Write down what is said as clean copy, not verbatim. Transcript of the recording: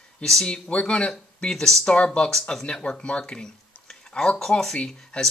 You see, we're going to be the Starbucks of network marketing. Our coffee has